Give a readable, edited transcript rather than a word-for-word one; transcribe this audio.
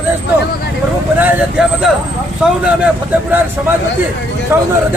પ્રદેશનો પ્રમુખ બનાવ્યા છે તે બદલ સૌને અમે ફતેપુરા સમાજ વતી સૌનો હૃદય.